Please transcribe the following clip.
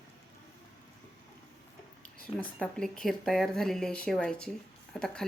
अशी मस्त आपली खीर तयार झालेली आहे शेवायची. आता खाली.